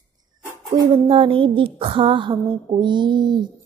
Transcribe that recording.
कोई बंदा नहीं दिखा हमें कोई।